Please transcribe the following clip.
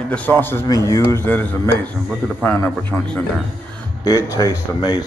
The sauce has been used. That is amazing. Look at the pineapple chunks in there. It tastes amazing.